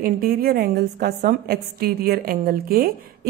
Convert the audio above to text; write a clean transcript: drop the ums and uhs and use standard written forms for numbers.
Interior angles का सम exterior angle के।